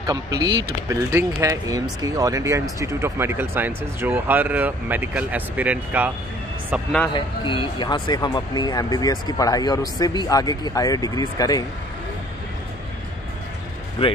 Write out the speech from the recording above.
Complete building है AIIMS की, All India Institute of Medical Sciences, जो हर मेडिकल एस्पिरेंट का सपना है कि यहाँ से हम अपनी MBBS की पढ़ाई और उससे भी आगे की हायर डिग्रीज करें। ग्रेट।